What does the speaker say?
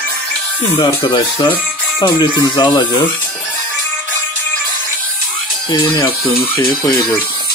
Şimdi arkadaşlar, tabletimizi alacağız ve yeni yaptığımız şeyi koyacağız.